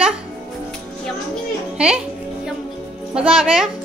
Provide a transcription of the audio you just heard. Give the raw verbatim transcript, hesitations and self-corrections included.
है मज़ा आ गया।